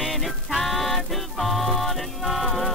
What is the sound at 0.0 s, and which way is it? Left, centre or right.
Music, centre.